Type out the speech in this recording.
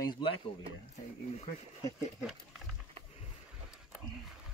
Thing's black over here. I can't even cricket.